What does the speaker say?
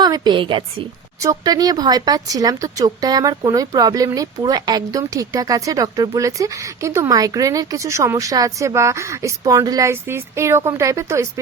আমি পেয়ে গেছি। চোখটা নিয়ে ভয় পাচ্ছিলাম, তো চোখটায় আমার কোনোই প্রবলেম নেই, পুরো একদম ঠিকঠাক আছে ডক্টর বলেছে। কিন্তু মাইগ্রেনের কিছু সমস্যা আছে বা স্পন্ডিলাইসিস এইরকম টাইপের, তো।